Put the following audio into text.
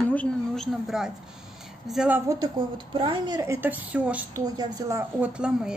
Нужно брать. Взяла вот такой вот праймер. Это все, что я взяла от Ламель.